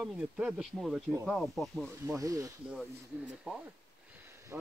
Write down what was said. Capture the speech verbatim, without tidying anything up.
E tre dëshmorëve që i thamë pak më, më herët në incizimin e parë.